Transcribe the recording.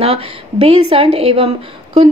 बेलसंड एवं।